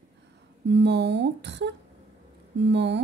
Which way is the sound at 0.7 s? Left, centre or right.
Right.